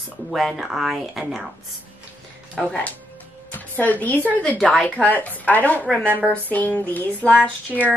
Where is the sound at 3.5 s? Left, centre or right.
Left.